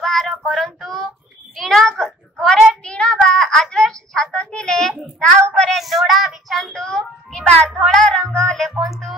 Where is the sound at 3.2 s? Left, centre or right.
Centre.